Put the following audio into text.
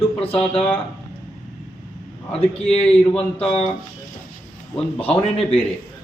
ಪ್ರಸಾದ ಅದಕ್ಕೆ ಇರುವಂಥ ಒಂದು ಭಾವನೆಯೇ ಬೇರೆ.